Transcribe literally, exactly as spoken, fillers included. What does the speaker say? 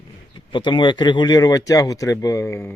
Потому як регулювати тягу треба.